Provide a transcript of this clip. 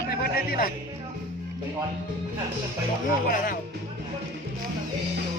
ไปเบิดได้ที่ไหน ไปอ่อน งูว่าแล้ว